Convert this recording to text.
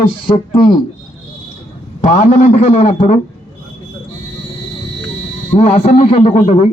శక్తి పార్లమెంట్కే లేనప్పుడు నీ అసెంబ్లీకి ఎందుకు ఉంటుంది?